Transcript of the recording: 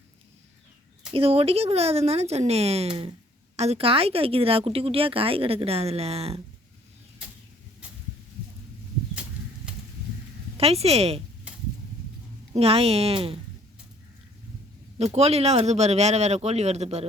இதை ஒடிக்கக்கூடாதுன்னு தானே சொன்னேன். அது காய் காய்க்குதுடா, குட்டி குட்டியாக காய் கிடக்குடா அதில். கைசு இங்கே ஆயேன். இந்த கோழிலாம் வருது பாரு, வேறு வேறு கோழி வருது பாரு.